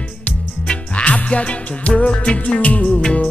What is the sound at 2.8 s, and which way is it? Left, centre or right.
Music, left.